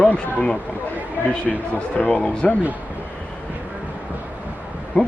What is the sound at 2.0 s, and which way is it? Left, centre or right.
Speech, left.